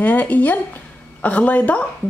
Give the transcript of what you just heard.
نهائيا غليظة.